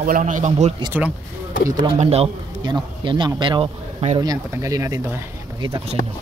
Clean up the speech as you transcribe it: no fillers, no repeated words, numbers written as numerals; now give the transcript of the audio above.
Wala nang ibang bolt, ito lang. Dito lang banda oh. Yan oh, yan lang. Pero mayroon yan, patanggalin natin to. Pakita ko sa inyo.